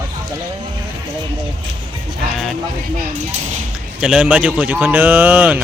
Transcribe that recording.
เจริญ เจริญเด้อ สาธุ มาอุดหนุน เจริญเบิดจุผู้จุคนเด้อเน